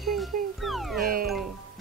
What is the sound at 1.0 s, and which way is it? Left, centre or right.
Music, right.